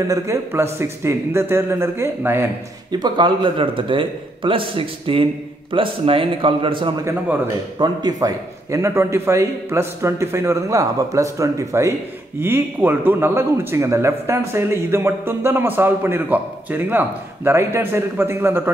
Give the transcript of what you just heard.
என்ன இருக்குது? ப்ளஸ் 16. இந்த தேர்டில் என்ன இருக்குது? 9. இப்போ கால்குலேட்டர் எடுத்துட்டு plus 16 plus 9 calculator நம்மளுக்கு என்ன வருது? 25. என்ன 25? ப்ளஸ் 25 வருதுங்களா? அப்போ plus 25 equal to, நல்லா கவனிச்சுங்க, இந்த லெஃப்ட் ஹேண்ட் சைடில் இது மட்டும் தான் நம்ம சால்வ் பண்ணியிருக்கோம், சரிங்களா? இந்த right hand side இருக்குது பார்த்தீங்களா, அந்த.